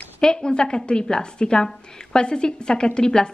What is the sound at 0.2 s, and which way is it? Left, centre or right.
A woman's voice, centre.